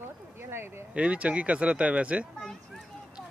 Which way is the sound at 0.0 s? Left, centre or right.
Right.